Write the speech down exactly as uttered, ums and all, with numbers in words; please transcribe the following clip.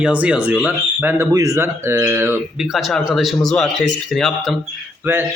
Yazı yazıyorlar. Ben de bu yüzden e, birkaç arkadaşımız var, tespitini yaptım ve